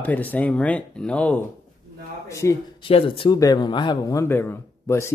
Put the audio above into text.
Pay the same rent? No. No, she has a 2-bedroom. I have a 1-bedroom. But she